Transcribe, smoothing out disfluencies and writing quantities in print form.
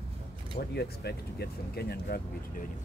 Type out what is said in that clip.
What do you expect to get from Kenyan rugby today when you